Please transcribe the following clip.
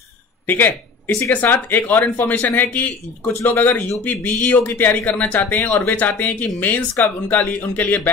ठीक है, इसी के साथ एक और इंफॉर्मेशन है कि कुछ लोग अगर यूपी बीईओ की तैयारी करना चाहते हैं और वे चाहते हैं कि मेंस का उनके लिए।